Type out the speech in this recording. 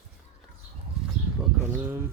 Bakalım.